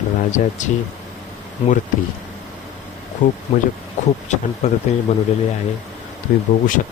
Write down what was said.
राजाची मूर्ती खूप म्हणजे खूप छान पद्धतीने बनवलेली आहे. तुम्ही बघू शकता.